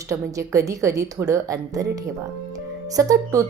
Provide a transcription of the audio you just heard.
म्हणजे कधी कधी थोडं अंतर ठेवा. सतत.